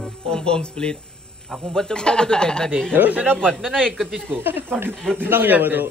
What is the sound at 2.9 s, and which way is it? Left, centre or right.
Speech, right.